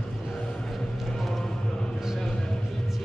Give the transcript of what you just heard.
So the